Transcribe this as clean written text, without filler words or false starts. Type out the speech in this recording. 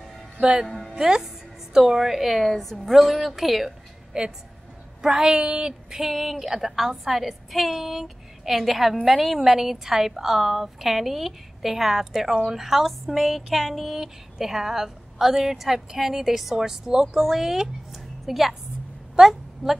But this store is really, really cute. It's bright pink, the outside is pink, and they have many, many type of candy. They have their own house-made candy. They have other type of candy they source locally. So yes, but look.